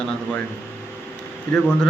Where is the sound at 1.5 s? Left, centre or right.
Centre.